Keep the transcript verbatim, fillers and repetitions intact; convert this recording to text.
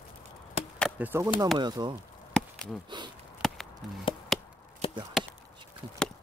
근데 썩은 나무여서. 응. 음. 야, 시큰.